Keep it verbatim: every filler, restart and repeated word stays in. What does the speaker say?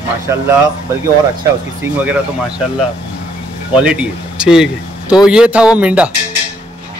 माशाल्लाह, बल्कि और अच्छा है, उसकी सींग वगैरह तो माशाल्लाह क्वालिटी है। ठीक है, तो ये था वो मेंढा।